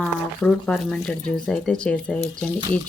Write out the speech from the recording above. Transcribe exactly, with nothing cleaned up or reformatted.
Fruit fermented juice అయితే చేసేయచ్చండి. ఈ.